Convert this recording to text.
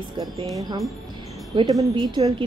करते हैं हम। विटामिन B12 की।